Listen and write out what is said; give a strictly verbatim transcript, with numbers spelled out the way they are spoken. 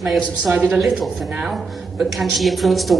May have subsided a little for now, but can she influence the